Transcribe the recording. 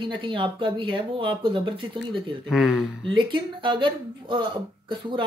ना कहीं आपका भी है, वो आपको ज़बरदस्ती तो नहीं धकेलते। लेकिन अगर कसूर।